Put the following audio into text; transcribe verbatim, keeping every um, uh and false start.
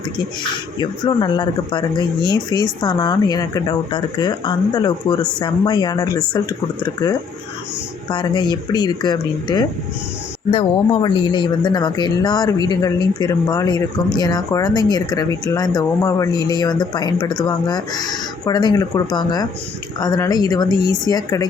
எவ்வளோ நல்லா இருக்குது பாருங்கள். ஏன் ஃபேஸ் தானான்னு எனக்கு டவுட்டாக இருக்குது. அந்தளவுக்கு ஒரு செம்மையான ரிசல்ட் கொடுத்துருக்கு. பாருங்கள் எப்படி இருக்குது அப்படின்ட்டு. இந்த ஓமவல்லி இலை வந்து நமக்கு எல்லார் வீடுகள்லேயும் பெரும்பாலும் இருக்கும். ஏன்னா குழந்தைங்க இருக்கிற வீட்டிலலாம் இந்த ஓமவல்லி இலையை வந்து பயன்படுத்துவாங்க, குழந்தைங்களுக்கு கொடுப்பாங்க. அதனால் இது வந்து ஈஸியாக கிடைக்கும்.